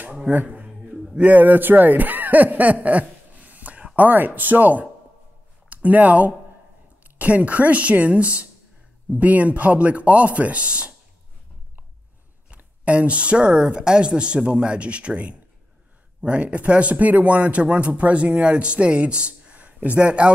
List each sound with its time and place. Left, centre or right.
0.3 s speech: right
12.5 s speech: right